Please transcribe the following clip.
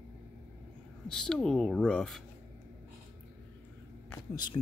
It's still a little rough. Let's